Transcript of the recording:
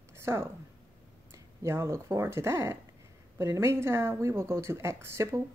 So, y'all look forward to that. But in the meantime, we will go to Ask Sibel.